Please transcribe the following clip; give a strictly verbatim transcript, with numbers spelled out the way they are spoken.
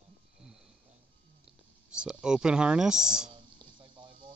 So open harness.